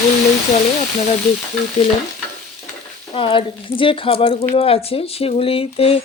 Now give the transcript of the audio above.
বললেই চলে, আপনারা দেখতেই পেলেন। আর যে খাবারগুলো আছে সেগুলিতে।